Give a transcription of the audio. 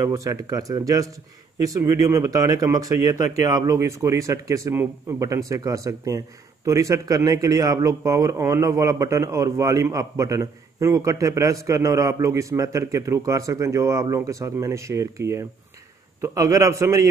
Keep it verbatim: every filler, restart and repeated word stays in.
वो सेट कर सकते हैं। जस्ट इस वीडियो में बताने का मकसद ये था कि आप लोग इसको रीसेट किस बटन से कर सकते हैं। तो रीसेट करने के लिए आप लोग power on off वाला बटन और volume up button इनको इकट्ठे प्रेस करना और आप लोग इस मेथड के थ्रू कर सकते हैं जो आप लोगों के साथ मैंने शेयर किया है। तो अगर आप समझ।